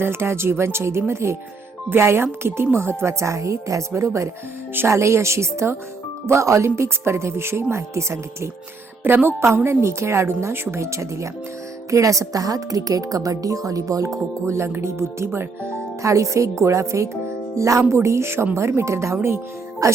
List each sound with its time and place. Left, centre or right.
0.0 s a woman's voice: right
9.0 s a woman's voice: right
19.8 s speech: right